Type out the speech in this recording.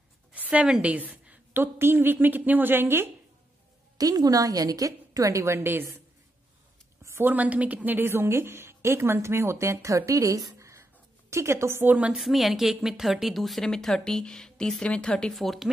7 days. तो 3 week में कितने हो जाएंगे? 3 गुना यानी कि 21 डेज। 4 मंथ में कितने डेज होंगे? एक मंथ में होते हैं 30 डेज, ठीक है। तो 4 मंथ्स में यानी कि एक में 30, दूसरे में 30, तीसरे में 30, फोर्थ में।